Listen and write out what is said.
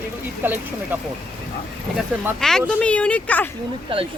এগুলো ঈদ কালেকশনের কাপড়, ঠিক আছে? মাত্র একদমই unique. Unique collection.